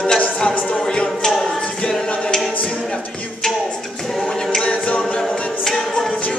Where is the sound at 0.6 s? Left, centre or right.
Left.